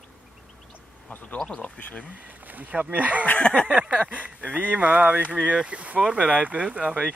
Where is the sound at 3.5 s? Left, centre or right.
Left.